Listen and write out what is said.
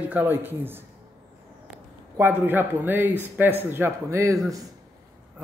De Caloi 15. Quadro japonês, peças japonesas.